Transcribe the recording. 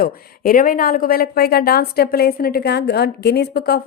24,000కు పైగా డాన్స్ స్టెప్పులు వేసినట్టుగా Guinness book of